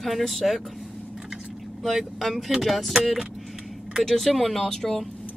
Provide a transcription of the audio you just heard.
Kind of sick. Like, I'm congested, but just in one nostril.